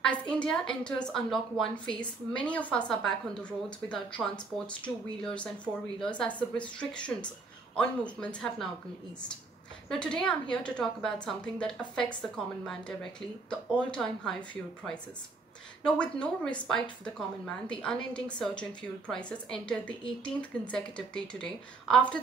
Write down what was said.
As India enters Unlock 1 phase, many of us are back on the roads with our transports, two-wheelers and four-wheelers, as the restrictions on movements have now been eased. Now today I'm here to talk about something that affects the common man directly, the all-time high fuel prices. Now with no respite for the common man, the unending surge in fuel prices entered the 18th consecutive day today after